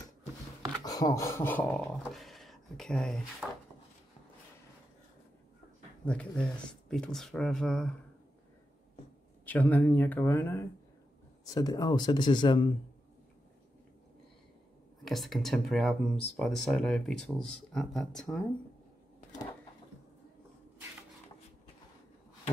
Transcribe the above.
Oh, okay. Look at this. Beatles Forever. John Lennon, Yoko Ono. So this is, I guess the contemporary albums by the solo Beatles at that time.